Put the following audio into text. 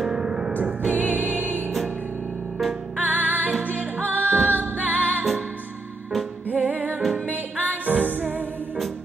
To think I did all that, and may I say,